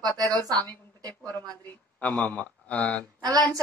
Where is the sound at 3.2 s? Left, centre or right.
Right.